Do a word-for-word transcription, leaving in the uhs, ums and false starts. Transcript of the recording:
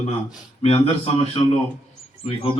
మీ అందరి సమక్షంలో మీ కొబ్బరి.